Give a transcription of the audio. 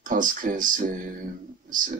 Parce que c'est